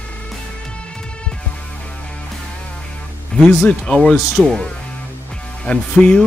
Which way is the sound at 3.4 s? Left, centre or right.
Left.